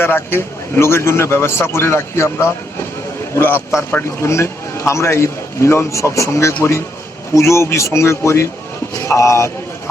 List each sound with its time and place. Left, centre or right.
0.0 s a man's voice: left
4.2 s a man's voice: left